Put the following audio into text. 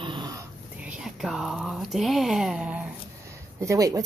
There you go. There. Wait, what's